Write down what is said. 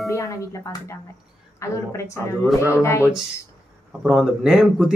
பிரியானா வீட்டில் பார்த்துட்டாங்க. அது ஒரு பிரச்சனை. அது ஒரு ப்ராப்ளமாக போச்சு. அப்புறம் அந்த நேம் குத்தி.